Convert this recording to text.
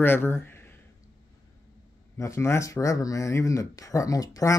Forever. Nothing lasts forever, man. Even the most